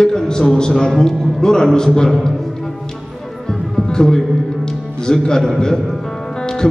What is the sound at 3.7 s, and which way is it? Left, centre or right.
Music, centre.